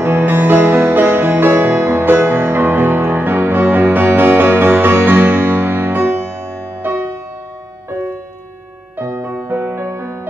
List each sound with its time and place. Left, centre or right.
0.2 s music: right
8.9 s music: right